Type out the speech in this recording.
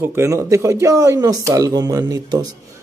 Que no, dijo, yo hoy no salgo, manitos.